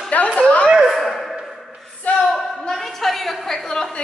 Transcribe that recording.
That was awesome. So let me tell you a quick little thing.